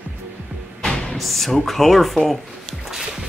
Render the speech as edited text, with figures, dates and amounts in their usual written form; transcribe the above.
It's so colorful.